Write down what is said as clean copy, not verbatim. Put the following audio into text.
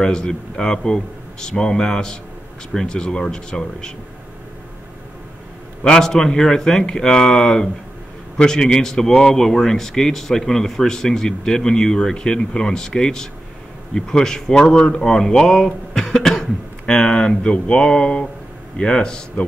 Whereas the apple, small mass, experiences a large acceleration. Last one here, I think. Pushing against the wall while wearing skates, like one of the first things you did when you were a kid and put on skates. You push forward on wall, and the wall, yes, the